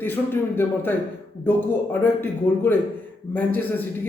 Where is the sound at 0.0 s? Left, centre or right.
Centre.